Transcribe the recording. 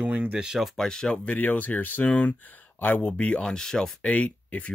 Doing the shelf by shelf videos here soon. I will be on shelf 8. If you